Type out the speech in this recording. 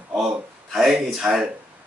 다행히 잘.